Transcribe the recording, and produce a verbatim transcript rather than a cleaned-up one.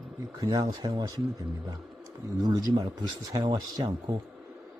그냥 사용하시면 됩니다. 누르지 말고 boost 사용하시지 않고.